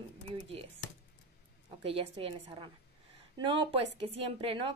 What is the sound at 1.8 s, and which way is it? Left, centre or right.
A woman's voice, right.